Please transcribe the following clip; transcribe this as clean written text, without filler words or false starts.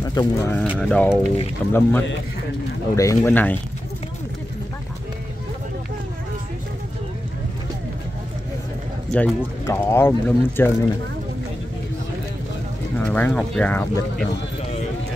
Nói chung là đồ tùm lum hết, đồ điện bên này. Dây quất cỏ tùm lum hết trơn luôn nè. Rồi bán hột gà hột vịt rồi.